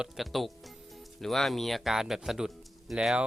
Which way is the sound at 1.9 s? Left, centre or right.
Centre.